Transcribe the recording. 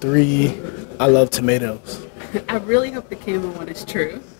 Three, I love tomatoes. I really hope the camel one is true.